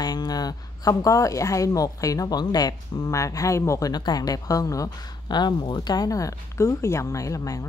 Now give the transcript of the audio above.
Màng không có 2 in 1 thì nó vẫn đẹp, mà 2 in 1 thì nó càng đẹp hơn nữa. Đó, mỗi cái nó cứ cái dòng này là màng.